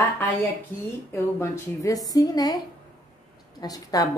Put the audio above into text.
Aí aqui eu mantive assim, né? Acho que tá bom.